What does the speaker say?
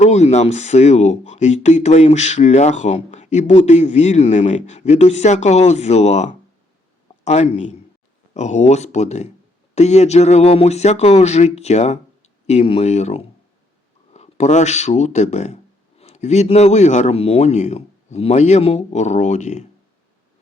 Даруй нам силу йти Твоїм шляхом і бути вільними від усякого зла. Амінь. Господи, Ти є джерелом усякого життя і миру. Прошу Тебе, віднови гармонію в моєму роді.